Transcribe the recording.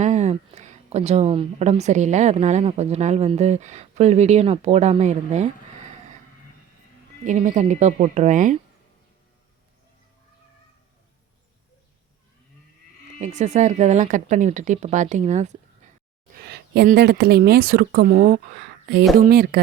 கொஞ்சம் உடம்பு சரியில்லை, அதனால் நான் கொஞ்ச நாள் வந்து ஃபுல் வீடியோ நான் போடாமல் இருந்தேன். இனிமேல் கண்டிப்பாக போட்டுருவேன். எக்ஸஸாக இருக்கிறதெல்லாம் கட் பண்ணி விட்டுட்டு இப்போ பார்த்தீங்கன்னா எந்த இடத்துலையுமே சுருக்கமோ எதுவுமே இருக்காது.